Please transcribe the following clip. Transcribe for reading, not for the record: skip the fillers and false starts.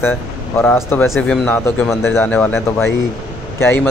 है। और आज तो वैसे भी हम नहा धो के मंदिर जाने वाले हैं, तो भाई क्या ही।